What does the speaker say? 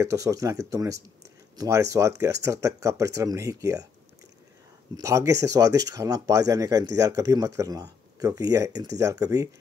तो सोचना कि तुमने तुम्हारे स्वाद के स्तर तक का परिश्रम नहीं किया। भाग्य से स्वादिष्ट खाना पा जाने का इंतजार कभी मत करना, क्योंकि यह इंतजार कभी।